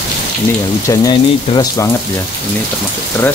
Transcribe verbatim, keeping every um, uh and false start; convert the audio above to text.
Ini ya hujannya ini deras banget ya. Ini termasuk deras.